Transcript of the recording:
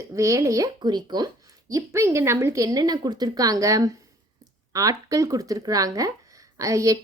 வேலையை குறிக்கும். இப்போ இங்கே நம்மளுக்கு என்னென்ன கொடுத்துருக்காங்க? ஆட்கள் கொடுத்துருக்குறாங்க.